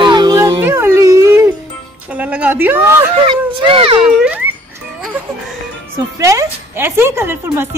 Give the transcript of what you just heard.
Happy Holi. Colour लगा दिया। अच्छा। सो फ्रेंड्स, ऐसे ही कलरफुल मस्ती।